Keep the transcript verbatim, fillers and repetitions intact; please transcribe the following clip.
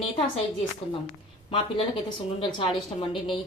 అయితే ఆ సైజ్ చేసుకుందాం. మా పిల్లలకైతే సున్నుండలు చాలా ఇష్టం అండి. నెయ్యి.